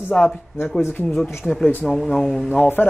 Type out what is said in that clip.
WhatsApp, né? Coisa que nos outros templates não oferece.